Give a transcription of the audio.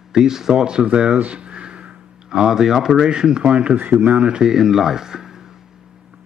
These thoughts of theirs are the operation point of humanity in life.